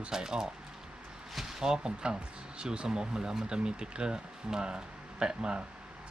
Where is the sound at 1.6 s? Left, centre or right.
Right.